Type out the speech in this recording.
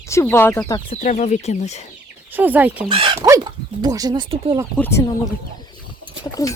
Чубата, так, це треба викинути. Що, зайки мої? Ой, боже, наступила курці на ногу. Так.